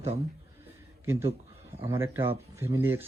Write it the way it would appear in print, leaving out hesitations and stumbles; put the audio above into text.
কিন্তু আমার একটা ফ্যামিলি।